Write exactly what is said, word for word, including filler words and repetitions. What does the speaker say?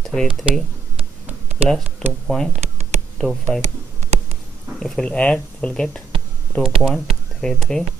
three three plus two point two five. If you add, you will get two point three three.